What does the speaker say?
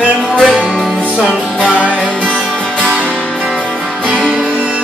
And written some rhymes.